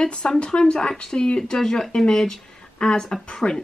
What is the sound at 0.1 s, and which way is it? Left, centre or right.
Speech, left.